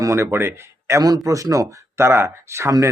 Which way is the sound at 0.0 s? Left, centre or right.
Right.